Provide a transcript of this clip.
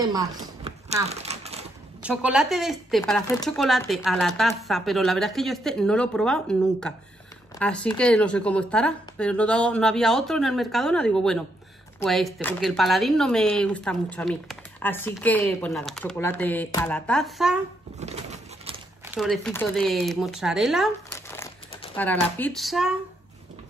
¿Qué más? Ah, chocolate de este, para hacer chocolate a la taza, pero la verdad es que yo este no lo he probado nunca. Así que no sé cómo estará, pero no había otro en el Mercadona. Digo, bueno, pues este, porque el Paladín no me gusta mucho a mí. Así que, pues nada, chocolate a la taza, sobrecito de mozzarella para la pizza.